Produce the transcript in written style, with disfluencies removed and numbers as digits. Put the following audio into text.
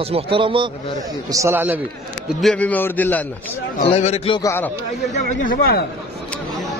ناس محترمه بالصلاة على النبي، بتبيع بما يرضي الله الناس. الله يبارك لكم يا عرب.